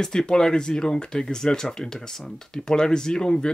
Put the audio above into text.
Ist die Polarisierung der Gesellschaft interessant. Die Polarisierung wird